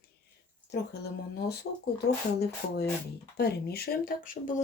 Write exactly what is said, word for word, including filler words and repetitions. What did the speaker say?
Трохи лимонного соку і трохи оливкової олії. Перемішуємо так, щоб було.